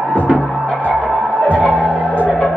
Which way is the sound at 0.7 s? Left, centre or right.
Left.